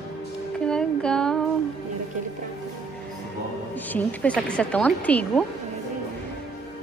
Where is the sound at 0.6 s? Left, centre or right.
Centre.